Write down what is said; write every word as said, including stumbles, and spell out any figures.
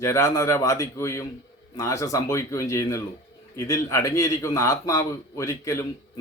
ജരാനര ബാധിക്കുകയും നാശം സംഭവിക്കുകയും ചെയ്യുന്നുള്ളൂ. ഇതിൽ അടങ്ങിയിരിക്കുന്ന ആത്മാവ് ഒരിക്കലും.